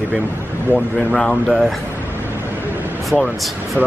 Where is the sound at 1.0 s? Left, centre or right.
Left.